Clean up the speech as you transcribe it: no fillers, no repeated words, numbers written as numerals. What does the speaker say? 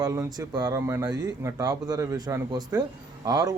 నుంచి ప్రారంభమైనాయి. ఇంకా టాప్ ధర విషయానికి వస్తే 6.